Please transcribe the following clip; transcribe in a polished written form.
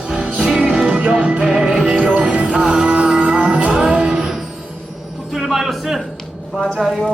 지구 옆에 귀여운 달. 프톨레마이오스. 맞아요.